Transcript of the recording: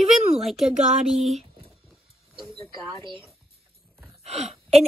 Even like a Gotti. It was a Gotti. An